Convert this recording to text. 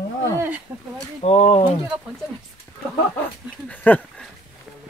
네, 번개가 번쩍였어요.